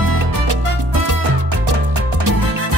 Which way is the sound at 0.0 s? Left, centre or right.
Right.